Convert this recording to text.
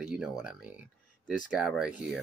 You know what I mean. This guy right here.